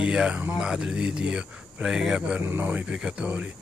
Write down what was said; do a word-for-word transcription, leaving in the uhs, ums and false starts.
Madre di Dio, prega per noi peccatori,